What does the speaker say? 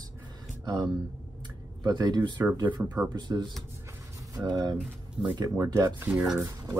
But they do serve different purposes. You might get more depth here,